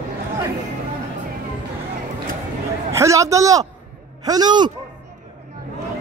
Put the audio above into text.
حلو عبد الله، حلو.